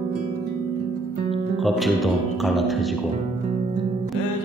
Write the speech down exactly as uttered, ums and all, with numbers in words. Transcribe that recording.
껍질도 갈라터지고.